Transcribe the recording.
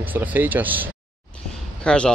To the features. Car's